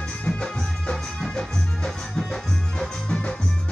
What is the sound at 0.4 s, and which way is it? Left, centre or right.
Music, centre.